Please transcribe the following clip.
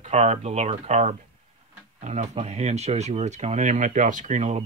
Carb, the lower carb. I don't know if my hand shows you where it's going in. It might be off screen a little.